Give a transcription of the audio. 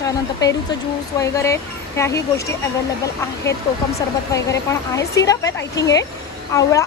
त्यानंतर पेरूचं ज्यूस वगैरे ह्याही गोष्टी अवेलेबल आहेत. कोकम सरबत वगैरे पण आहे. सिरप आहेत I think हे आवळा.